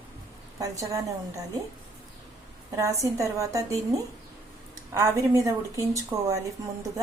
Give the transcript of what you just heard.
పల్చగానే ఉండాలి. రాసిన తర్వాత దీన్ని ఆవిరి మీద ఉడికించుకోవాలి. ముందుగా.